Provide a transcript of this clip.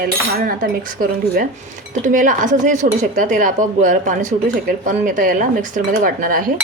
याला छान आता मिक्स करून घेऊया. तर तुम्ही याला असंचही सोडू शकता, त्याला आपोआप गुळाला पाणी सुटू शकेल, पण मी आता याला मिक्सरमध्ये वाटणार आहे.